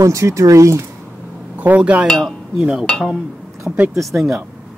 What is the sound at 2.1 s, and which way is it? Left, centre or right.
Speech, centre.